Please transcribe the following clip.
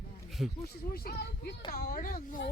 സൂക്ഷിച്ച് സൂക്ഷിച്ച്. ഈ താഴെ.